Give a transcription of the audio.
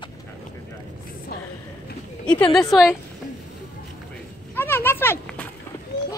Ethan, this way. And then this way.